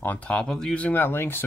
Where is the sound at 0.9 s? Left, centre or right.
Left.